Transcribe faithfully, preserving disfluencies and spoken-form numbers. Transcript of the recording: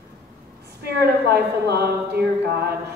Spirit of life and love, dear God,